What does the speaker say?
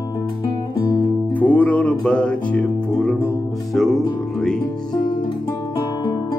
Furono baci e furono sorrisi.